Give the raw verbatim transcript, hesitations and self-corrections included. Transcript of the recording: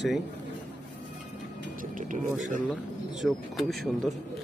মাশাআল্লাহ, চোখ খুবই সুন্দর।